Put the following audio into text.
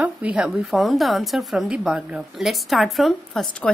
We found the answer from the bar graph. Let's start from first question.